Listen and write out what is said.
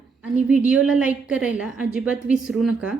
आणि व्हिडिओला लाईक करायला अजिबात विसरू नका.